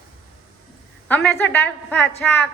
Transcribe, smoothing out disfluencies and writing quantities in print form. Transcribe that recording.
અમે જો દાળ ભાત, શાક.